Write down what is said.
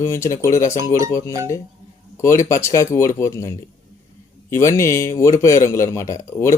అనుభవించిన కోడి రసంగా ఓడిపోతుందండి. కోడి పచ్చకాకి ఓడిపోతుందండి. ఇవన్నీ ఓడిపోయే రంగులు అనమాట.